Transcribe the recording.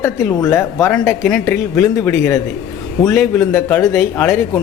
தோட்டத்தில் உள்ள வறண்ட கிணற்றில் விழுந்து விடுகிறது. உள்ளே விழுந்த கழுதை அலறிக்கொண்டு.